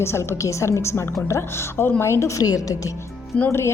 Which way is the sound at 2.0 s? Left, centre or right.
Left.